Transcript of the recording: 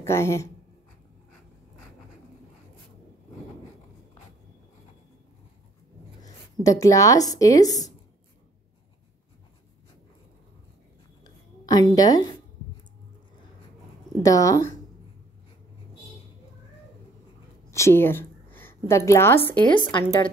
का है। The glass is under the chair. The glass is under.